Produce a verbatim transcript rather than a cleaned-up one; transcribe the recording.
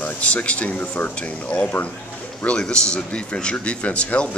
Sixteen to thirteen, Auburn. Really, this is a defense. Your defense held